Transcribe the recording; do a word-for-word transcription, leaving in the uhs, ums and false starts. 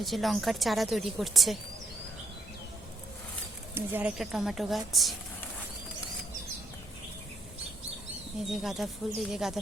এই যে লঙ্কার চারা তৈরি করছে। এই যে আরেকটা টমেটো গাছ, এই যে গাঁদা ফুল, এই যে গাঁদা।